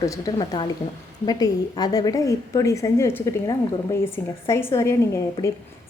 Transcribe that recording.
வச்சுக்கிட்டு நம்ம தாளிக்கணும். பட் அதை விட இப்படி செஞ்சு வச்சுக்கிட்டிங்கன்னா உங்களுக்கு ரொம்ப ஈஸிங்க. சைஸ் வாரியாக நீங்கள் எப்படி